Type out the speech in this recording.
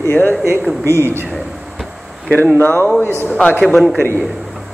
यह एक बीज है। कि नाउ इस आंखें बंद करिए।